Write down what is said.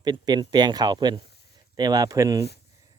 เป็นแปลงข้าวเพิ่น แต่ว่าเพิ่น